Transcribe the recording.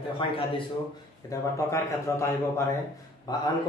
সংখ্যা দিছোঁ, কেতিয়াবা টকাৰ ক্ষেত্ৰত আহিব পাৰে বা আন।